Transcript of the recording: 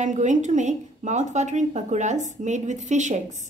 I'm going to make mouth-watering pakoras made with fish eggs.